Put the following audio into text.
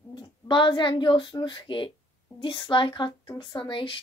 Bazen diyorsunuz ki dislike attım sana işte.